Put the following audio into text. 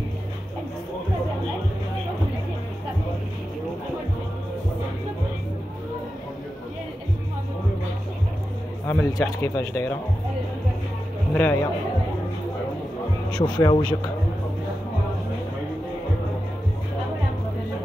ها من التحت كيفاش دايرة، مراية تشوف فيها وجهك.